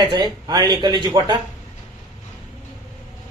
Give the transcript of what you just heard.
आहे आळणी कलेजी कोटा.